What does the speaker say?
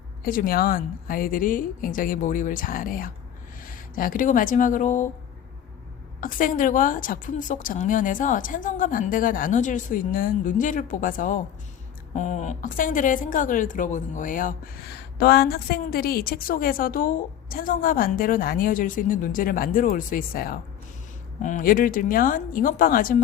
해주면 아이들이 굉장히 몰입을 잘해요. 자, 그리고 마지막으로 학생들과 작품 속 장면에서 찬성과 반대가 나눠질 수 있는 논제를 뽑아서 학생들의 생각을 들어보는 거예요. 또한 학생들이 이 책 속에서도 찬성과 반대로 나뉘어질 수 있는 논제를 만들어 올 수 있어요. 예를 들면 잉어빵 아줌마.